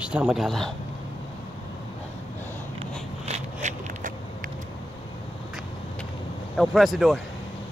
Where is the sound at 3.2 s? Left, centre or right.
Right.